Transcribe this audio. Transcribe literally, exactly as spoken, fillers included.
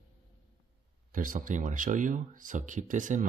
There's something I want to show you, so keep this in mind.